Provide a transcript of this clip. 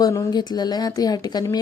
बनवून घेतलेलं आहे. आता या ठिकाणी मी.